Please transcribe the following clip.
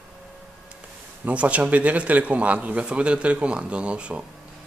Non facciamo vedere il telecomando, dobbiamo far vedere il telecomando, non lo so.